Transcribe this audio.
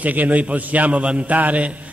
Che noi possiamo vantare.